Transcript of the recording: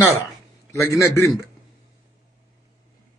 Nara Laginɛ birin bɛ.